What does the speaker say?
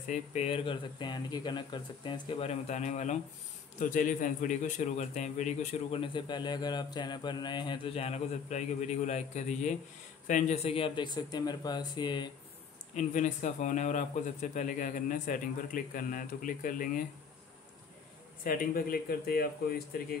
Pair कर सकते हैं, यानी कि कनेक्ट कर सकते हैं, इसके बारे में बताने वाला हूँ। तो चलिए फ्रेंड्स, वीडियो को शुरू करते हैं। वीडियो को शुरू करने से पहले अगर आप चैनल पर नए हैं तो चैनल को सब्सक्राइब कर वीडियो को लाइक कर दीजिए। फ्रेंड्स, जैसे कि आप देख सकते हैं मेरे पास ये इन्फिनिक्स का फ़ोन है और आपको सबसे पहले क्या करना है, सेटिंग पर क्लिक करना है। तो क्लिक कर लेंगे। सेटिंग पर क्लिक करते ही आपको इस तरीके